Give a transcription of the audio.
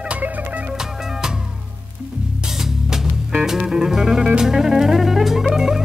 (no speech)